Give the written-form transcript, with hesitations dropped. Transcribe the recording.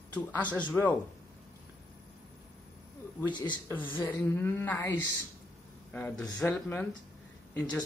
to us as well, which is a very nice development in just.